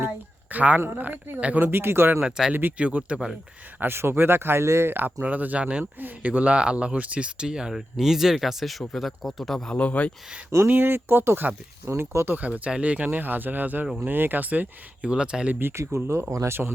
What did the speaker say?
খান, এখনো বিক্রি করেন না, চাইলে বিক্রিও করতে পারেন। আর সফেদা খাইলে আপনারা তো জানেন এগুলা আল্লাহর সৃষ্টি, আর নিজের কাছে সফেদা কতটা ভালো হয়। উনি কত খাবে, উনি কত খাবে, চাইলে এখানে হাজার হাজার অনেক আছে, এগুলা চাইলে বিক্রি করলেও অনায়াসে।